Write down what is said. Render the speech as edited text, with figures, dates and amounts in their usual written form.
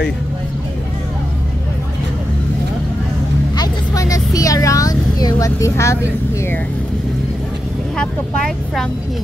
I just wanna see around here what they have in here. We have to park from here.